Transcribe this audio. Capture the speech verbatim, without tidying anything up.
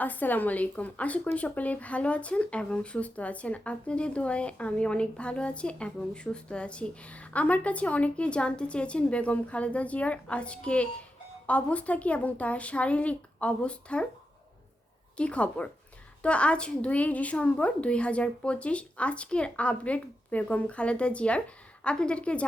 আসসালামু আলাইকুম। আশা করি সকলেই ভালো আছেন এবং সুস্থ আছেন। আপনাদের দোয়ায় আমি অনেক ভালো আছি এবং সুস্থ আছি। আমার কাছে অনেকেই জানতে চেয়েছেন বেগম খালেদা জিয়ার আজকে অবস্থা কি এবং তার শারীরিক অবস্থার কি খবর। তো আজ দুই ডিসেম্বর দুই হাজার পঁচিশ, আজকের আপডেট বেগম খালেদা জিয়ার আপনাদেরকে।